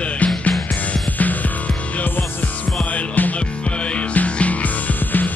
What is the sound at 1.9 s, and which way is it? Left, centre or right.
Music, left.